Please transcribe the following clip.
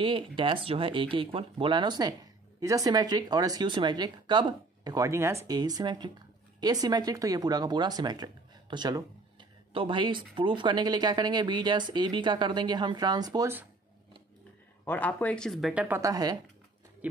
ए dash जो है ए के इक्वल, बोला ना उसने, is a symmetric और स्क्यू सिमेट्रिक, कब, according as A is symmetric. A symmetric तो ये पूरा का पूरा सिमेट्रिक। तो चलो, तो भाई प्रूफ करने के लिए क्या करेंगे, B dash A B का कर देंगे हम ट्रांसपोज। और आपको एक चीज़ बेटर पता है कि